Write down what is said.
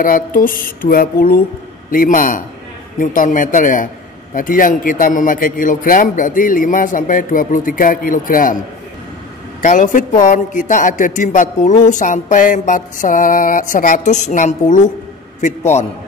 225 Newton meter ya. Tadi yang kita memakai kilogram berarti 5 sampai 23 kilogram. Kalau feet pound kita ada di 40 sampai 160 feet pound.